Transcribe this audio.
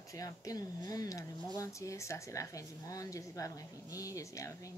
Tiye anpil moun nan lemond antye, sa se la fin du monde, Jezi pa lwen vini, Jezi ap vini.